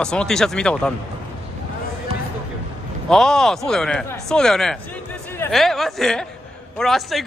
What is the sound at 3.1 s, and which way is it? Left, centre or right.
Speech, centre.